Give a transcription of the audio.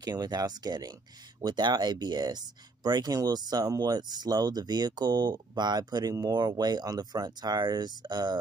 Without skidding. Without ABS, braking will somewhat slow the vehicle by putting more weight on the front tires.